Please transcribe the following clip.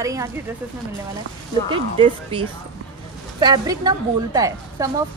यहाँ की ड्रेसेस में मिलने वाला है। Look at this piece, fabric ना बोलता है। Sum of.